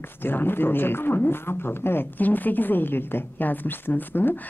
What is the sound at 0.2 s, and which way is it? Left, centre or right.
Speech, left.